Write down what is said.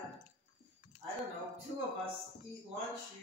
I don't know, two of us eat lunch.